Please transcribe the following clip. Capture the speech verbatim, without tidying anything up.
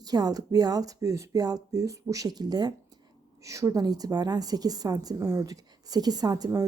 iki aldık, bir alt, bir üst, bir alt, bir üst. Bu şekilde şuradan itibaren sekiz santim ördük. sekiz santim.